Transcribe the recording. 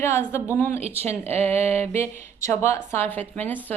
Biraz da bunun için bir çaba sarf etmeniz söz